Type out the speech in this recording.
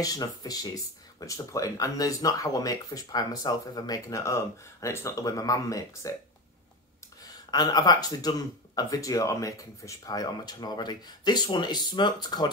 Of fishes which they put in, and there's not how I make fish pie myself if I'm making it at home, and it's not the way my mum makes it. And I've actually done a video on making fish pie on my channel already. This one is smoked cod.